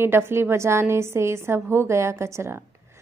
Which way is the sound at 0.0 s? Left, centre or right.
Right.